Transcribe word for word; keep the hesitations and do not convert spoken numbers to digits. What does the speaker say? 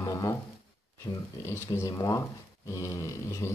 Moment, excusez-moi, et je vais.